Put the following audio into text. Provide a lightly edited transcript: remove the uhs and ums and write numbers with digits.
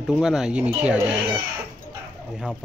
हटूंगा ना ये नीचे आ जाएगा। यहाँ पर।